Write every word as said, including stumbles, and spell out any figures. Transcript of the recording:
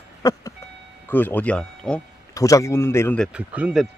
그 어디야? 어? 도자기 굽는데 이런데 그런데.